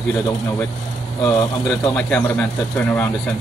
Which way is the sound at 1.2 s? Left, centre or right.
Centre.